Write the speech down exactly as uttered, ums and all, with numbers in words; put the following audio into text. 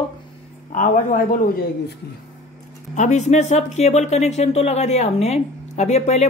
आवाज़ वाइबल हो जाएगी उसकी। अब इसमें सब केबल कनेक्शन तो लगा दिया हमने। अब ये पहले।